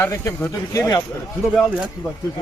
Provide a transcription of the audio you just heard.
Kardeşim kötü bir şey mi yaptın? Şunu bir al ya şuradan.